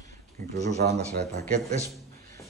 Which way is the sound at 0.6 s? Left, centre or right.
Right.